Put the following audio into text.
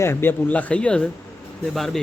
બે પુલ્લા ખાઈ ગયો છે તે બાર બે.